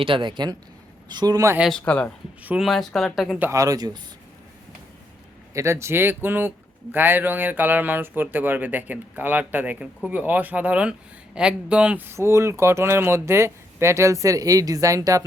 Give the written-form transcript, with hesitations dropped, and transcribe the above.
এটা দেখেন Surma ash colour, Surma ash কালারটা কিন্তু আরও জোস। এটা যে কোনো গায়ের রঙের কালার মানুষ পরতে পারবে। দেখেন কালারটা দেখেন খুবই অসাধারণ, একদম ফুল কটনের মধ্যে প্যাটেলসের এই ডিজাইনটা।